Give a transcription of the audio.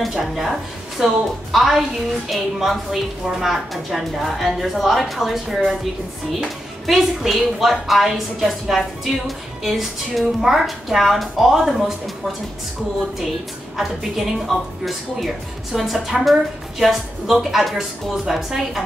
Agenda. So I use a monthly format agenda, and there's a lot of colors here, as you can see. Basically, what I suggest you guys to do is to mark down all the most important school dates at the beginning of your school year. So in September, just look at your school's website and